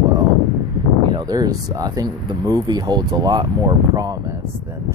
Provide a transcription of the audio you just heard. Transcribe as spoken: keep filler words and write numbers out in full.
Well. You know, there's, I think the movie holds a lot more promise than